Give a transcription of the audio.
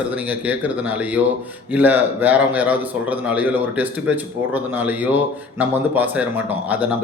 நீங்கள் கேட்குறதுனாலையோ, இல்லை வேறவங்க யாராவது சொல்கிறதுனாலையோ, இல்லை ஒரு டெஸ்ட் பேட்ச் போடுறதுனாலையோ நம்ம வந்து பாஸ் ஆயிட மாட்டோம். அதை நம்ம.